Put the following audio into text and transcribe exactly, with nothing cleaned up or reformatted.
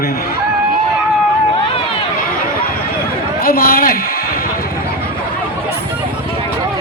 Ai mà này.